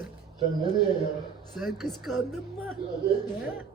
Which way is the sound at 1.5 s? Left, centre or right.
Centre.